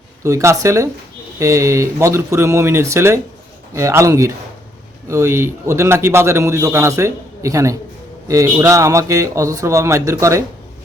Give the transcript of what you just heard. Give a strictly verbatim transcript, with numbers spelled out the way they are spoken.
তো ওই কার ছেলে, এই বদরপুরের মমিনের ছেলে এ, আলমগীর, ওই ওদের নাকি বাজারে মুদি দোকান আছে এখানে। এ, ওরা আমাকে অজস্রভাবে মারধর করে।